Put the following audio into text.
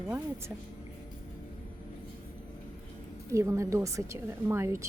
І вони досить мають.